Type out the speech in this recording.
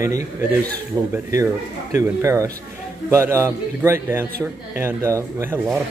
It is a little bit here, too, in Paris. But he's a great dancer, and we had a lot of